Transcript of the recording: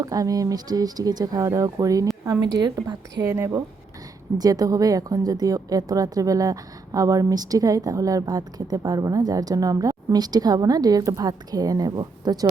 আমি মিষ্টি টিষ্টি কিছু খাওয়া দাওয়া করিনি, আমি ডিরেক্ট ভাত খেয়ে নেব। যেতে হবে এখন, যদি এত রাত্রেবেলা আবার মিষ্টি খাই তাহলে আর ভাত খেতে পারবো না, যার জন্য আমরা মিষ্টি খাবো না, ডিরেক্ট ভাত খেয়ে নেব। তো।